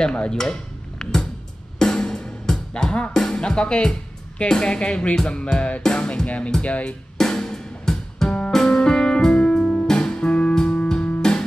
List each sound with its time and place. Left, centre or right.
0.0 s speech: left
1.8 s music: centre
3.1 s speech: centre
5.8 s music: centre
6.2 s speech: left
7.2 s music: centre